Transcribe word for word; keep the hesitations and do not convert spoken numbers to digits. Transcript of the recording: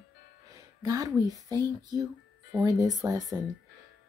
God, we thank you for this lesson.